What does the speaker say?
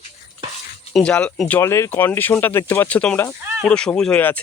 জলের কন্ডিশনটা দেখতে পাচ্ছ তোমরা, পুরো সবুজ হয়ে আছে।